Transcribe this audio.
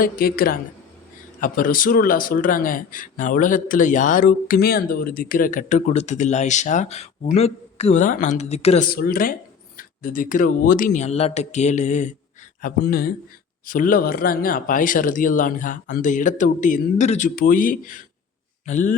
கேட்குறாங்க. அப்போ ரசூலுல்லாஹ் சொல்கிறாங்க, நான் உலகத்தில் யாருக்குமே அந்த ஒரு திக்ரை கற்றுக் கொடுத்ததில்லை ஆயிஷா, உனக்கு தான் நான் அந்த திக்ரை சொல்கிறேன், இந்த திக்ரை ஓதி நீ அல்லாட்ட கேளு அப்படின்னு சொல்ல வர்றாங்க. அப்போ ஆயிஷா ரதியல்லாஹு அன்ஹா அந்த இடத்த விட்டு எந்திரிச்சு போய் நல்ல.